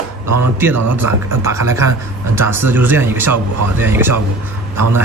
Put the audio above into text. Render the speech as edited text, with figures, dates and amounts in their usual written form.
然后呢，电脑呢打开来看，展示的就是这样一个效果哈，这样一个效果。然后呢。